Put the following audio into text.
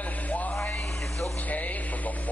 Why it's okay for the